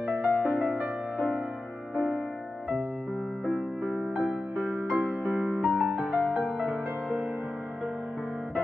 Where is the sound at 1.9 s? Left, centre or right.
Left.